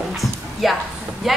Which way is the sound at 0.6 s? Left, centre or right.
Centre.